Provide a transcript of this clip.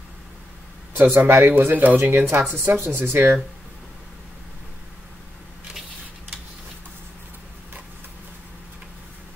So somebody was indulging in toxic substances here.